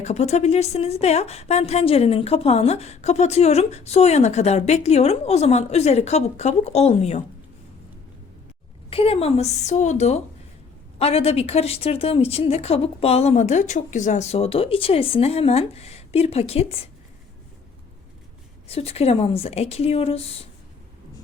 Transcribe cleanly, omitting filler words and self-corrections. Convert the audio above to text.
Kapatabilirsiniz veya ben tencerenin kapağını kapatıyorum. Soğuyana kadar bekliyorum. O zaman üzeri kabuk kabuk olmuyor. Kremamız soğudu. Arada bir karıştırdığım için de kabuk bağlamadı. Çok güzel soğudu. İçerisine hemen bir paket süt kremamızı ekliyoruz.